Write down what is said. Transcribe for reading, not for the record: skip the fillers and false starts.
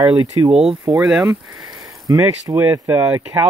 Entirely too old for them, mixed with cow.